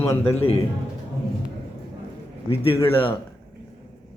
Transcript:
ಜೀವಮಾನದಲ್ಲಿ ವಿದ್ಯೆಗಳ.